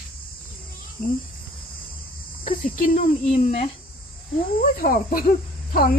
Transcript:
คือสิกินนมอิ่มไหม โอ้ยท้องท้อง